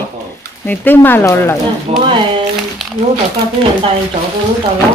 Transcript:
Này tới mà lò lợ. Lúc đó có cái hiện tại chỗ tôi lúc đó.